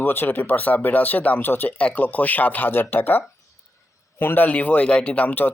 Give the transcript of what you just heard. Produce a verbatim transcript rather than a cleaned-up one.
বছরের papers update আছে, দাম হচ্ছে এক লক্ষ সাত হাজার টাকা। হোন্ডা লিভো, এই গাড়িটির দাম।